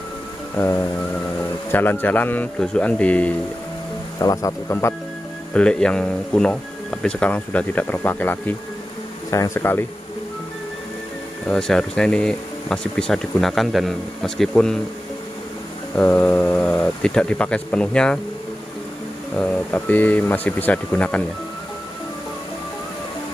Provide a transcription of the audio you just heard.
Jalan-jalan blusukan di salah satu tempat belik yang kuno, tapi sekarang sudah tidak terpakai lagi. Sayang sekali. Seharusnya ini masih bisa digunakan dan meskipun tidak dipakai sepenuhnya, tapi masih bisa digunakan ya.